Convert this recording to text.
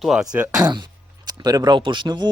Ситуація. Перебрав поршневу.